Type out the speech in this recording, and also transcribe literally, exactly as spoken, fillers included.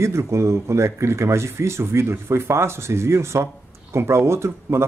Vidro, quando, quando é acrílico é mais difícil, o vidro aqui foi fácil, vocês viram, só comprar outro, mandar.